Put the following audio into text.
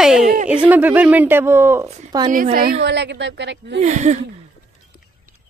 इसमें पेपरमिंट है, वो पानी भरा। सही बोला कि तब करेक्ट।